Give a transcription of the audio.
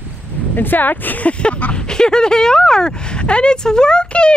In fact, here they are, and it's working.